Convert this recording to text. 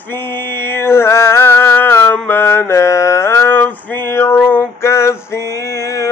فيها منافع كثيرة.